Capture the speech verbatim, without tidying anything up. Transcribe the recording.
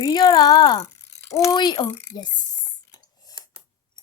열려라. 오이, 어, yes.